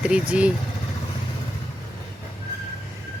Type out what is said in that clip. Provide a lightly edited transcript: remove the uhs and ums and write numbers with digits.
ત્રીજી.